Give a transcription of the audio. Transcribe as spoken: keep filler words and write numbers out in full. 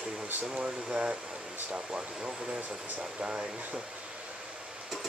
Similar to that. I can stop walking over there so I can stop dying.